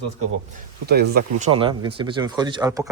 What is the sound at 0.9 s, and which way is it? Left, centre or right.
Speech, right.